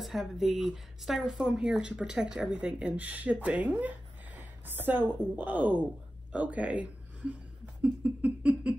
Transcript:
Have the styrofoam here to protect everything in shipping. So, whoa, okay.